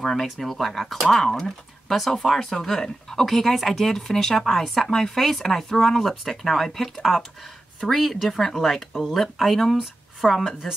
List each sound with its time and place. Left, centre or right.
0.0 s speech: centre